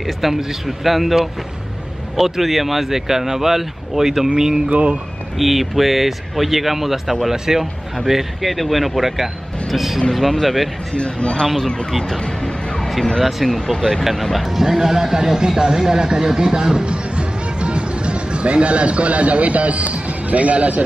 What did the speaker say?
Estamos disfrutando otro día más de carnaval, hoy domingo, y pues hoy llegamos hasta Gualaceo a ver qué hay de bueno por acá. Entonces nos vamos a ver si nos mojamos un poquito, si nos hacen un poco de carnaval. Venga la carioquita, venga la carioquita. Venga las colas de agüitas, venga la.